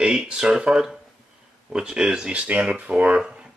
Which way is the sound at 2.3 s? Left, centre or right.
Right.